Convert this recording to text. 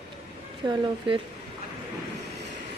चलो फिर।